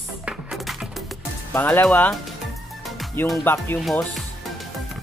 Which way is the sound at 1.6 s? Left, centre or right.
Left.